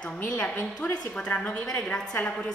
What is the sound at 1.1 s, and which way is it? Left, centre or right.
A woman's voice, centre.